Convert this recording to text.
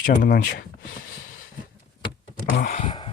Ściągnąć. O.